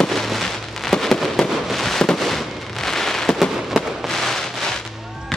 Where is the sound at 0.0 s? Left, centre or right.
Centre.